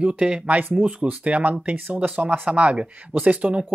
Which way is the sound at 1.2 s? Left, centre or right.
Right.